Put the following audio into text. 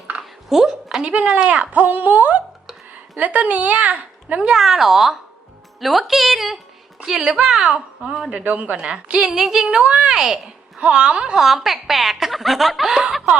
หูอันนี้เป็นอะไรอะผงมุก แล้วตัวนี้อะน้ำยาเหรอ หรือว่ากลิ่นกลิ่นหรือเปล่าอ๋อเดี๋ยวดมก่อนนะกลิ่นจริง ๆด้วย หอมหอมแปลกๆ หอ